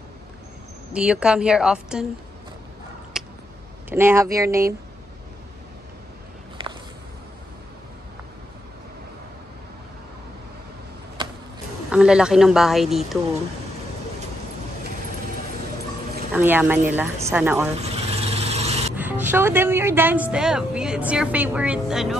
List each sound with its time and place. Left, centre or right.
0.9 s speech: centre
3.1 s a sound: centre
3.9 s speech: centre
11.9 s speech: centre
16.3 s speech: centre
17.8 s vehicle: centre
18.9 s speech: centre